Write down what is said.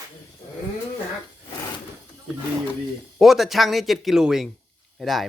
กินดีอยู่ดี โอ้แต่ช่างนี่7 กิโลเอง ไม่ได้